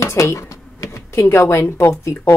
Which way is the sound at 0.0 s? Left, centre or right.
Left.